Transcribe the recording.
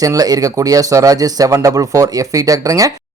இருக்கக்கூடிய ஸ்வராஜ் 744 FE டிராக்டருங்க.